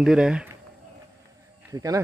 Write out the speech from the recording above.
मंदिर है, ठीक है ना।